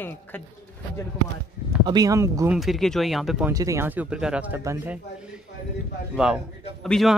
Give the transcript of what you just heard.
खज्जल कुमार। अभी हम घूम फिर के जो है यहाँ पे पहुँचे थे, यहाँ से ऊपर का रास्ता बंद है। वाह, अभी जो।